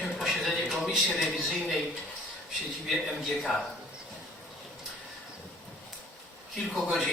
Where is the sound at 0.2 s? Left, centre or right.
Centre.